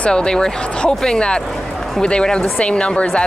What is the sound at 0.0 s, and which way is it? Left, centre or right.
A woman's voice, centre.